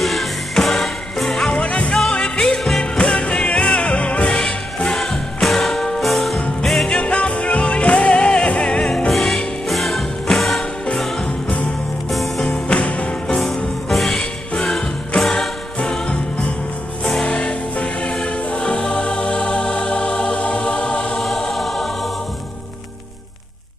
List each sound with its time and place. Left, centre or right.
0.0 s music: centre
1.5 s music: left
4.8 s music: centre
6.9 s music: left
9.1 s music: centre
12.4 s music: centre
13.3 s music: centre
18.2 s choir: centre
21.2 s choir: centre